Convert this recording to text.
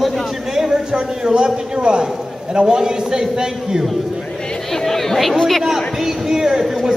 Look at your neighbor, turn to your left and your right, and I want you to say thank you. We would not be here if it was